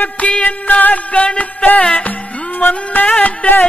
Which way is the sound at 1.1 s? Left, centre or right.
Left.